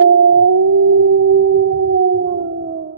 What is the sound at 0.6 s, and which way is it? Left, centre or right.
Howl, right.